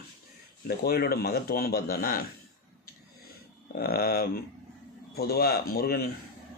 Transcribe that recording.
இந்த கோயிலோட மகத்துவம்னு பார்த்தோன்னா, பொதுவாக முருகன்